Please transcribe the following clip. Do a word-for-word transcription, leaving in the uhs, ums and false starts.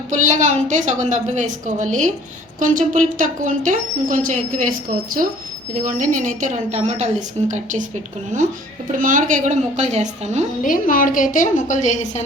పుల్లగా ఉంటే సగం దెబ్బ వేసుకోవాలి, కొంచెం పులుపు తక్కువ ఉంటే ఇంకొంచెం ఎక్కువ వేసుకోవచ్చు. ఇదిగోండి, నేనైతే రెండు టమాటాలు తీసుకుని కట్ చేసి పెట్టుకున్నాను. ఇప్పుడు మామిడికాయ కూడా ముక్కలు చేస్తాను. అండి మామిడికాయ అయితే ముక్కలు చేసేసాను.